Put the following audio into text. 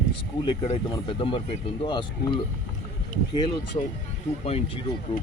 School ఎక్కడైతే మన పెద్దంబర్పేట ఉందో ఆ స్కూల్ ఖేలోత్సవ్ 2.0.